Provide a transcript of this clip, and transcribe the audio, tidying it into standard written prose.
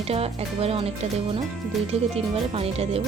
এটা একবারে অনেকটা দেবো না, 2 থেকে 3 বারে পানিটা দেবো।